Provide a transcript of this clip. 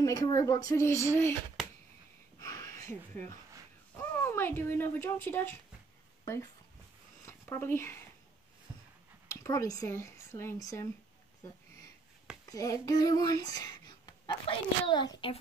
Make a Roblox video today. Oh, I might do another Geometry Dash. Both. Probably. Probably Slaying Sim. The good ones. I played nearly like every.